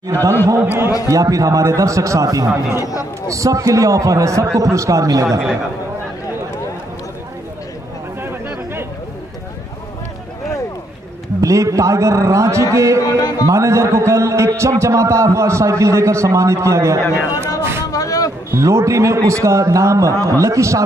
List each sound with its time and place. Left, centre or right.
0.1 s a man's voice: right
1.1 s a man's voice: right
2.8 s music: left
3.3 s a man's voice: right
8.2 s chatter: right
11.4 s a man's voice: right
13.0 s music: left
13.5 s a man's voice: right
17.6 s a sound: right
17.9 s a sound: left
18.5 s a man's voice: right